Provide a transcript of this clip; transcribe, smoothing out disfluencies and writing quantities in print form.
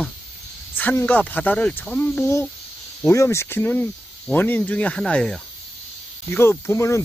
산과 바다를 전부 오염시키는 원인 중에 하나예요. 이거 보면은.